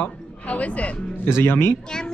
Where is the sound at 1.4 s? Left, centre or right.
Left.